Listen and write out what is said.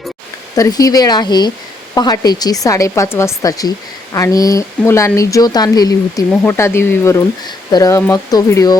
तर ही वेळ आहे पहाटेची 5:30 वाजताची आणि मुलांनी ज्योत आणलेली होती मोहोटा देवीवरून. तर मग तो व्हिडिओ.